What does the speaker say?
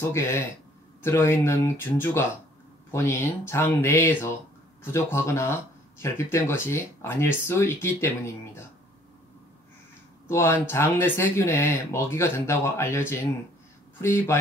속에 들어있는 균주가 본인 장 내에서 부족하거나 결핍된 것이 아닐 수 있기 때문입니다. 또한 장내 세균의 먹이가 된다고 알려진.